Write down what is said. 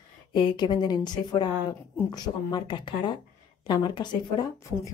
que venden en Sephora, incluso con marcas caras. La marca Sephora funciona.